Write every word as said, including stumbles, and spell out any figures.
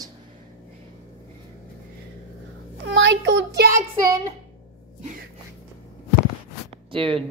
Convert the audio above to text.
Michael Jackson! Dude.